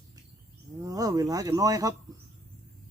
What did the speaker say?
เวลากันน้อยครับ